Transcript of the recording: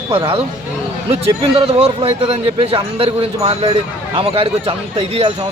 రాదు. నువ్వు చెప్పిన తర్వాత ఓవర్ఫ్లో అవుతుంది అని చెప్పేసి అందరి గురించి మాట్లాడి ఆమె కాడికి వచ్చి అంత ఇది చేయాల్సిన.